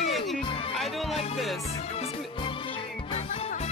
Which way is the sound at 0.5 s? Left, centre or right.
Left.